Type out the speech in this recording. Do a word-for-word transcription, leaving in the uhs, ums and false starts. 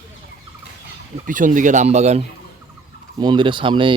পিছন দিকে রামবাগান মন্দিরের সামনে।